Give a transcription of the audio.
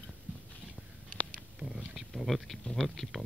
Палатки, палатки, палатки, палатки.